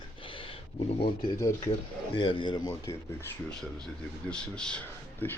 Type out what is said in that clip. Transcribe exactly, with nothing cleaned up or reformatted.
Bunu monte ederken diğer yere monte etmek istiyorsanız edebilirsiniz. Dış.